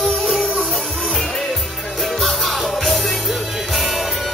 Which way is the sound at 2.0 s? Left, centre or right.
Centre.